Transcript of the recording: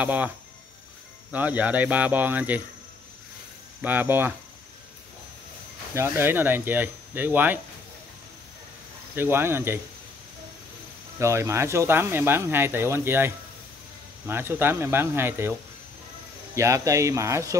Bo. Đó, dạ đây 3 bo anh chị. 3 bo. Đó, đế nó đây anh chị ơi, đế quái. Đế quái nha anh chị. Rồi mã số 8 em bán 2 triệu anh chị ơi. Mã số 8 em bán 2 triệu. Dạ cây mã số.